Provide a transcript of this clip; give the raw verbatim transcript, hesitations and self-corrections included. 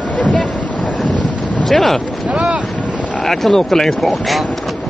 Tjena! Jag kan åka längst bak.